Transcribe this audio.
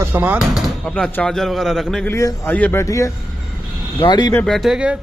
सामान, अपना चार्जर वगैरह रखने के लिए। आइए बैठिए, गाड़ी में बैठेंगे।